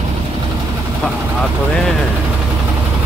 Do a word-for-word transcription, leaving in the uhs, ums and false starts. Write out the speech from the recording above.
パーッとね。